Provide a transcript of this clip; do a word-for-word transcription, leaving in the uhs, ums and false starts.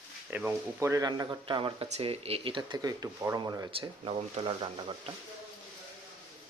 এবং উপরের রান্নাঘরটা আমার কাছে এটার থেকেও একটু বড় মনে হয়েছে, নবম তলার রান্নাঘরটা।